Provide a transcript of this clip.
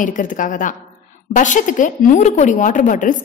இருக்கிறதுக்காக தான். வருஷத்துக்கு 100 கோடி வாட்டர் பாட்டில்ஸ்.